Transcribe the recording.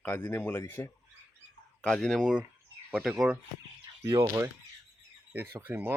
কাজি নেমু লাগিছে। কাজি নেমুৰ প্ৰত্যেকৰ প্ৰিয় হয়। এই চাওকচোন, ইমান।